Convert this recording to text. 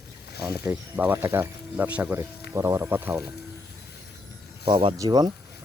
অনেকেই বাবার টাকা ব্যবসা করে বড় বড় কথা বলে। প্রবাস জীবন।